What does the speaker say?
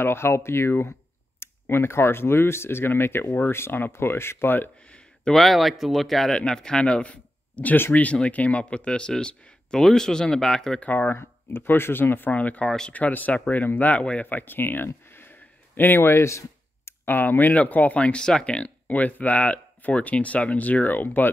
That'll help you when the car's loose is going to make it worse on a push. But the way I like to look at it, and I've kind of just recently came up with this, is the loose was in the back of the car, the push was in the front of the car, so try to separate them that way if I can. Anyways, we ended up qualifying second with that 14.70, but